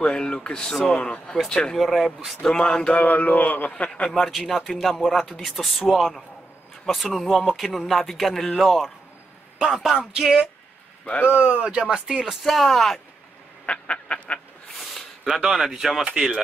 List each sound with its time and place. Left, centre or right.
0.0 s speech: left
1.8 s speech: centre
2.4 s speech: centre
2.9 s a man's voice: left
3.7 s speech: left
4.1 s speech: centre
9.6 s speech: centre
11.1 s a man's voice: left
11.3 s speech: right
11.7 s speech: centre
12.4 s speech: centre
13.7 s duck: left
14.7 s a sound: centre
15.2 s speech: centre